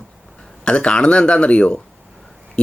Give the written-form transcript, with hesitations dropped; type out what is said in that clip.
അത് കാണുന്നത് എന്താണെന്നറിയോ?